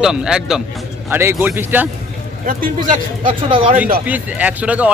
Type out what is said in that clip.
একদম একদম। আর এই গোল পিসটা? এটা 3 পিস 100 টাকা। 3 পিস 100 টাকা।